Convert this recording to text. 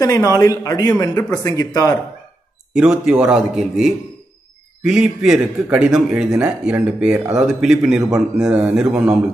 நாளில் அழியும் என்று பிரசங்கித்தார்? 21வது கேள்வி, பிலிப்பியருக்கு கடிதம் எழுதின 2 பேர். அதாவது பிலிப்பி நிருபம் நம்மளுக்கு.